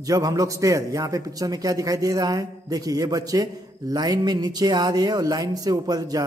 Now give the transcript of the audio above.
जब हम लोग स्टेयर, यहाँ पे पिक्चर में क्या दिखाई दे रहा है, देखिए ये बच्चे लाइन में नीचे आ रहे हैं और लाइन से ऊपर जा।